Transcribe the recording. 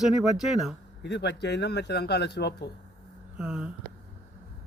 சரி, பச்சைனா? இது பச்சைன்னா மற்ற தங்கால சிவப்பு. ஆ.